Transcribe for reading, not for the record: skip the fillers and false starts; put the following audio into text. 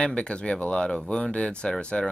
Because we have a lot of wounded, et cetera, et cetera.